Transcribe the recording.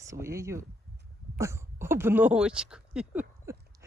Своєю обновочкою.